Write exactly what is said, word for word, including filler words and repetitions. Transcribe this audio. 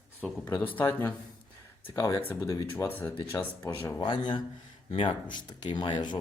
Соку предостатньо. Цікаво, як це буде відчуватися під час споживання. М'якуш такий має жовтий.